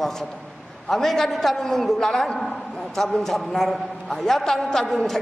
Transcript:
Amayka di tanu menggulalan, na saben-sabenar, ya tanu tagun sa